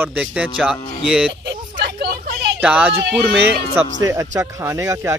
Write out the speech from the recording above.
और देखते हैं ये ताजपुर में सबसे अच्छा खाने का क्या।